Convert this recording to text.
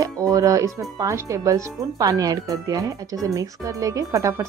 और इसमें 5 टेबलस्पून पानी ऐड कर दिया है। अच्छे से मिक्स कर लेंगे। फटाफट।